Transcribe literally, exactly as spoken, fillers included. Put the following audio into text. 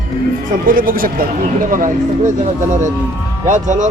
संपूर्ण बघू शकता की इकडे बघा, हे सगळे जनावर जनावर आहेत. या जनावर.